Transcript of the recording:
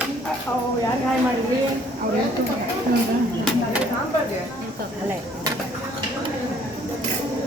ಯಾರಿಗೆ ಹಾಯ್ ಮಾಡಿದ್ರಿ ಅವ್ರು? ಅಲ್ಲೇ.